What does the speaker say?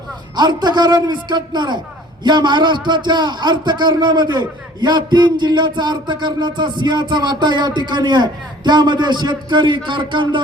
अर्थकारण विस्कटणार आहे. या महाराष्ट्राच्या अर्थकारणामध्ये या तीन जिल्ह्याचा अर्थकारणाचा सिंहाचा वाटा या ठिकाणी आहे. त्यामध्ये शेतकरी, कारखानदार.